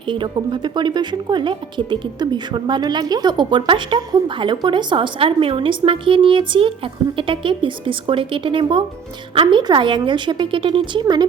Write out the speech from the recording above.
এইরকমভাবে পরিবেশন করলে খেতে কিন্তু ভীষণ ভালো লাগে। তো ওপর পাশটা খুব ভালো করে সস আর মেয়োনিজ মাখিয়ে নিয়েছি। এখন এটাকে পিস পিস করে কেটে নেব। আমি ট্রায়াঙ্গেল শেপে কেটে নিচ্ছি, মানে।